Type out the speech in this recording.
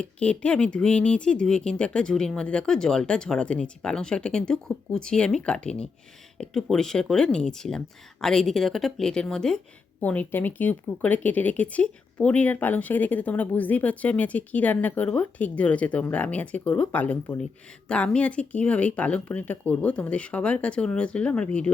কেটে আমি ধুয়ে নিয়েছি। ধুয়ে কিন্তু একটা ঝুড়ির মধ্যে দেখো জলটা ঝরাতে নিয়েছি। পালং শাকটা কিন্তু খুব কুচিয়ে আমি কাটিনি, একটু পরিষ্কার করে নিয়েছিলাম। আর এইদিকে দেখো একটা প্লেটের মধ্যে পনিরটা আমি কিউব কিউব করে কেটে রেখেছি। পনির আর পালং শাক দেখে তো তোমরা বুঝতেই পারছো আমি আজকে কী রান্না করব। ঠিক ধরেছো তোমরা, আমি আজকে করব পালং পনির। তো আমি আজকে কীভাবে এই পালং পনিরটা করব তোমাদের সবার কাছে অনুরোধ রইল আমার ভিডিও।